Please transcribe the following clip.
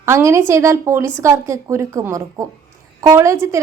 അങ്ങനെ ചെയ്താൽ പോലീസുകാർക്ക് കുരുക്ക് മുറുക്കും. കോളേജ്.